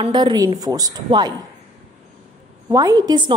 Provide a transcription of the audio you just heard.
Under reinforced. Why? Why it is